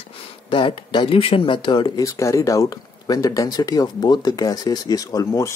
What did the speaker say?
That dilution method is carried out when the density of both the gases is almost